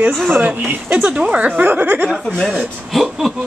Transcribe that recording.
Isn't it? It's a dwarf. Half a minute.